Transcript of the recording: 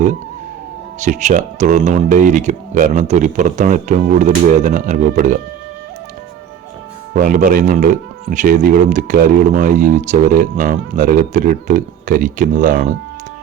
ശിക്ഷ തുടർന്നുകൊണ്ടേയിരിക്കും. കാരണം തൊലിപ്പുറത്താണ് ഏറ്റവും കൂടുതൽ വേദന അനുഭവപ്പെടുക. ഖുർആനിൽ പറയുന്നുണ്ട്, നിഷേധികളും ധിക്കാരികളുമായി ജീവിച്ചവരെ നാം നരകത്തിലിട്ട് കരിക്കുന്നതാണ്.